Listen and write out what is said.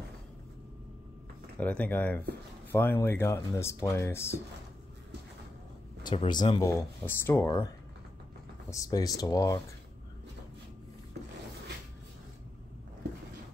But I think I've finally gotten this place to resemble a store, a space to walk.